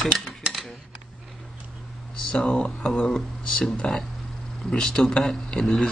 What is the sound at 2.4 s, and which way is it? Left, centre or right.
Speech, centre.